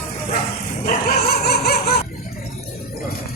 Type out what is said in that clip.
(no speech)